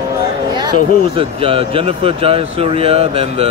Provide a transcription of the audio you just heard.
Yeah. So who was it? Jennifer Jayasuriya, then the